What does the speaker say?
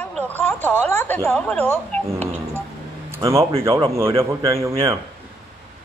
Không được, khó thở lắm, em thở không có được. Ừ. Mai mốt đi chỗ đông người đeo khẩu trang vô nha.